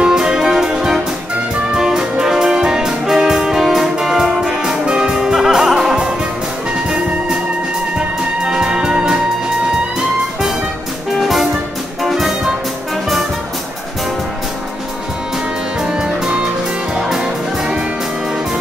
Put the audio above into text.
(no speech)